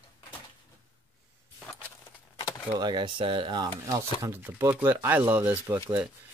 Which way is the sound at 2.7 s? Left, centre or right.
Right.